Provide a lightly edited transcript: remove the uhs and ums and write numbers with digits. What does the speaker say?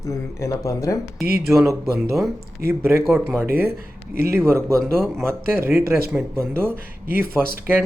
ಏನಪ್ಪ ಅಂದರೆ, ಈ ಝೋನಿಗೆ ಬಂದು ಈ ಬ್ರೇಕ್ಔಟ್ ಮಾಡಿ ಇಲ್ಲಿವರೆಗೆ ಬಂದು ಮತ್ತೆ ರೀಟ್ರೇಸ್ಮೆಂಟ್ ಬಂದು ಈ ಫಸ್ಟ್.